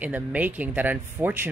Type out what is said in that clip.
In the making that unfortunately